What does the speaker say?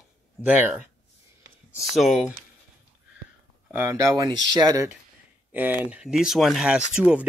there. So that one is shattered, and this one has two of